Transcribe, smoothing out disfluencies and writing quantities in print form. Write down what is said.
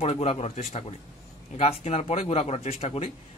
পরে গুঁড়া করার চেষ্টা করি, গাছ কেনার পরে গুঁড়া করার চেষ্টা করি।